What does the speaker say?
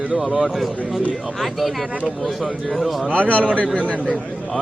అలవాటు అయిపోయింది. అబద్ధాలు చెప్పడం, మోసాలు చేయడం బాగా అలవాటైపోయిందండి.